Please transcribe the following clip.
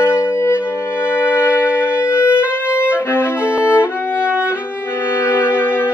(no speech)